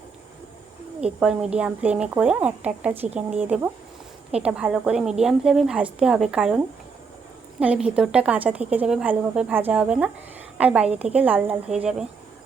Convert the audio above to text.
এরপর মিডিয়াম ফ্লেমে করে একটা একটা চিকেন দিয়ে দেবো। এটা ভালো করে মিডিয়াম ফ্লেমে ভাজতে হবে, কারণ নাহলে ভেতরটা কাঁচা থেকে যাবে, ভালোভাবে ভাজা হবে না, আর বাইরে থেকে লাল লাল হয়ে যাবে।